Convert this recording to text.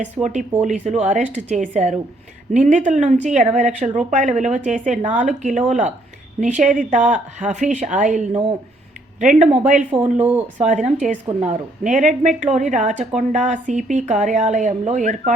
SOT పోలీసులు arrest చేశారు. నిందితుల నుంచి 80 లక్షల రూపాయల విలువ చేసే 4 కిలోల నిషేధిత హషీష్ ఆయిల్ను, 2 మొబైల్ ఫోన్లు స్వాధీనం చేసుకున్నారు. నేరేడ్మెట్లోని రాచకొండ సిపి కార్యాలయంలో ఏర్పాటు.